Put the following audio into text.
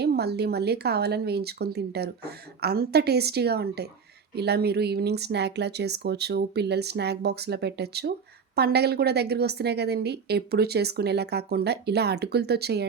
మళ్ళీ మళ్ళీ కావాలని వేయించుకొని తింటారు. అంత టేస్టీగా ఉంటాయి. ఇలా మీరు ఈవినింగ్ స్నాక్లా చేసుకోవచ్చు. పిల్లలు స్నాక్ బాక్స్లో పెట్టొచ్చు. పండగలు కూడా దగ్గరకి వస్తున్నాయి కదండీ! ఎప్పుడు చేసుకునేలా కాకుండా ఇలా అటుకులతో చేయండి.